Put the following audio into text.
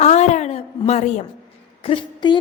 ആരാണ് മറിയം? ക്രിസ്തീയ